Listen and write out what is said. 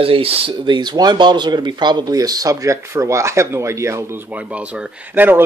These wine bottles are going to be probably a subject for a while. I have no idea how old those wine bottles are, and I don't really